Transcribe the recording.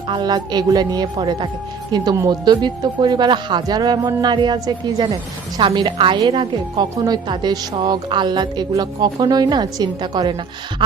আহ্লাদ এগুলো নিয়ে পড়ে থাকে। কিন্তু মধ্যবিত্ত পরিবারে হাজারো এমন নারী আছে কি জানেন, স্বামীর আয়ের আগে কখনোই তাদের শখ আহ্লাদ এগুলো কখনোই না চিন্তা করে না।